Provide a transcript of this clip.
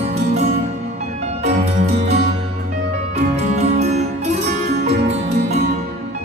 (no speech)